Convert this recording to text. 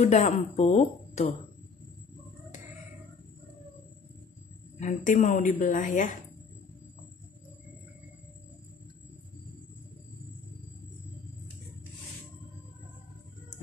Sudah empuk tuh. Nanti mau dibelah ya.